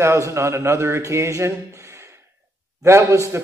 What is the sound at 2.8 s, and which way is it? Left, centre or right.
Speech, right.